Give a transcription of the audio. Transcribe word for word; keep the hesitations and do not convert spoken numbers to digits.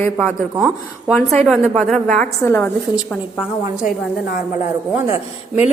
பார்த்துருக்கோம். One side வந்து பார்த்தோன்னா வேக்ஸில் வந்து ஃபினிஷ் பண்ணியிருப்பாங்க. ஒன் சைடு வந்து நார்மலாக இருக்கும். அந்த மெழு.